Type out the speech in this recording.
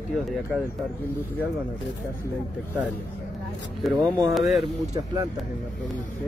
De acá del parque industrial van a ser casi 20 hectáreas. Pero vamos a ver muchas plantas en la provincia.